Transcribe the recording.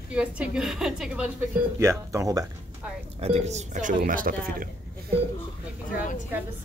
You guys take a bunch of pictures. Yeah, don't hold back. All right. I think it's actually a little messed up if you do. You can grab this.